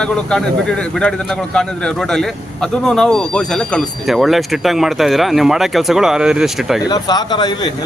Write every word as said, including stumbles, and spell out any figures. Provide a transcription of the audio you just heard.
ದನಗಳು ಕಾಣಿ ಬಿಡಿ ಬಿಡಾಡಿ ದನಗಳು ಕಾಣಿದ್ರೆ ರೋಡಲ್ಲಿ ಅದನ್ನು ನಾವು ಗೋಶಾಲೆ ಕಳಿಸ್ತೀವಿ. ಒಳ್ಳೆ ಸ್ಟ್ರಿಕ್ಟಾಗಿ ಮಾಡ್ತಾ ಇದ್ದೀರಾ. ನೀವು ಮಾಡೋ ಕೆಲಸಗಳು ಆ ರೀತಿ ಸ್ಟ್ರಿಕ್ಟ್ ಆಗಿ. ಎಲ್ಲ ಸಹಕಾರ ಇರಲಿ.